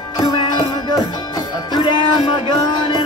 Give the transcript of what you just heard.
Threw down my gun. I threw down my gun.